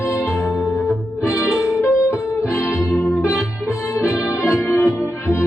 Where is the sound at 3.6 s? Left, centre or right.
Left.